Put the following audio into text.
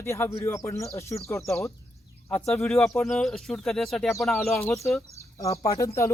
हा व्हिडिओ आपण शूट करतो आहोत. आजचा व्हिडिओ आपण शूट करण्यासाठी आपण आलो आहोत पाटण तालुका.